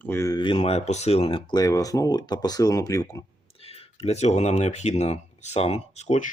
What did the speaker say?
Він має посилену клеєву основу та посилену плівку. Для цього нам необхідно сам скотч.